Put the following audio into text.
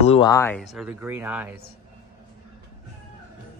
Blue eyes, or the green eyes.